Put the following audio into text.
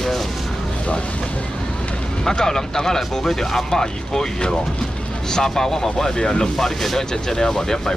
来，啊，敢有人当仔来无买著红肉鱼、鲑鱼的无？300我嘛无爱卖啊，200你摕转去煎煎的无？200。